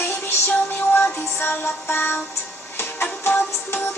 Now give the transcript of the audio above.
Baby, show me what it's all about. Everybody's moving.